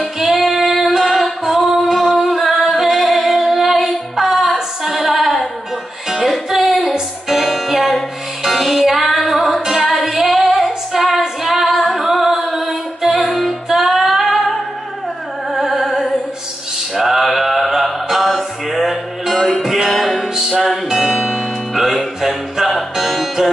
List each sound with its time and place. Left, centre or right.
0.0 s female singing: centre
0.9 s music: centre
2.3 s female singing: centre
4.6 s music: centre
6.8 s music: centre
10.2 s female singing: centre
15.5 s music: centre
16.9 s mantra: centre
18.0 s music: centre
19.9 s music: centre